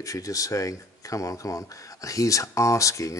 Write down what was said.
Literally just saying, come on, come on. And he's asking.